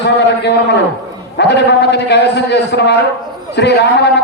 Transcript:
సోదర కేవలములు మొదటి బహుమతిని కైవసం చేసుకున్న వారు శ్రీ రామలమ్మ.